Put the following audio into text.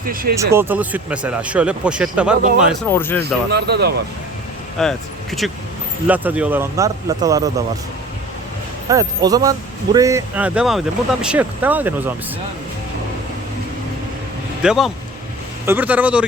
İşte şeyde. Çikolatalı süt mesela. Şöyle poşette var. Bunun Şunda da var. aynısının orijinali de var. Şunlarda da var. Evet. Küçük lata diyorlar onlar. Latalarda da var. Evet, o zaman burayı devam edelim. Buradan bir şey yok. Devam edelim o zaman biz. Yani. Devam. Öbür tarafa doğru.